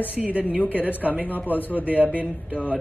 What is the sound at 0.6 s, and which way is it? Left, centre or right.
Speech, left.